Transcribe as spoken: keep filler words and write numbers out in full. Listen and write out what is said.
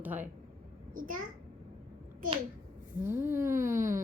হয়। এটা টেন। হুম।